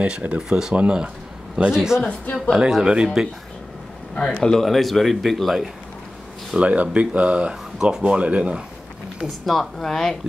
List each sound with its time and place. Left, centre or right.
0.0 s speech: right
0.4 s speech: centre
0.7 s speech: right
1.7 s speech: centre
2.0 s a woman's voice: left
2.5 s speech: centre
4.1 s speech: centre
4.6 s speech: centre
6.6 s speech: right
9.2 s speech: centre